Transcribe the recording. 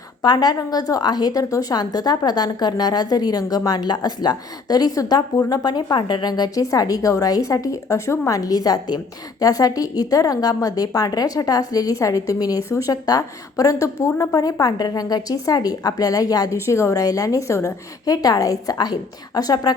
पांढरा रंग जो आहे तर तो शांतता प्रदान करणारा जरी रंग मानला असला तरीसुद्धा पूर्णपणे पांढऱ्या रंगाची साडी गौराईसाठी अशुभ मानली जाते. त्यासाठी इतर रंगामध्ये पांढऱ्या छटा असलेली साडी तुम्ही नेसवू शकता, परंतु पूर्णपणे पांढऱ्या रंगाची साडी आपल्याला या दिवशी गौराईला नेसवणं हे टाळायचं आहे. अशा प्रकारे.